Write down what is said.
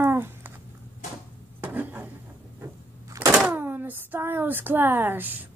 Oh, and a Styles Clash.